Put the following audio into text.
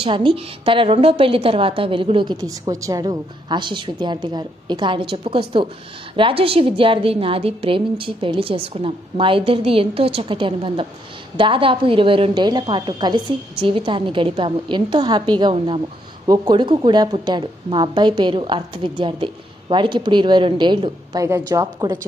విషయాన్ని తన రెండో పెళ్లి తర్వాత వెలుగులోకి తీసుకువచ్చాడు ఆశీష్ విద్యార్థి గారు. ఇక ఆయన చెప్పుకొస్తూ, రాజర్షి విద్యార్థి నాది ప్రేమించి పెళ్లి చేసుకున్నాం. మా ఇద్దరిది ఎంతో చక్కటి అనుబంధం. దాదాపు 22 ఏళ్ల పాటు కలిసి జీవితాన్ని గడిపాము. ఎంతో హ్యాపీగా ఉన్నాము. ఓ కొడుకు కూడా పుట్టాడు. మా అబ్బాయి పేరు అర్థ్ విద్యార్థి. వాడికి ఇప్పుడు 22 ఏళ్లు, పైగా జాబ్ కూడా.